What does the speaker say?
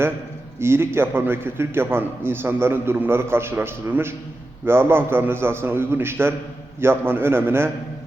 İyilik yapan ve kötülük yapan insanların durumları karşılaştırılmış ve Allah-u Teala'nın rızasına uygun işler yapmanın önemine.